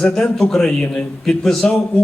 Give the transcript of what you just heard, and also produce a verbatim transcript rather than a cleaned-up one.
Президент України підписав.